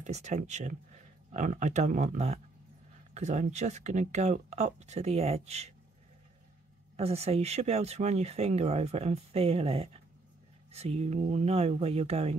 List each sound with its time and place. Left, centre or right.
0.0 s speech: right
7.0 s speech: right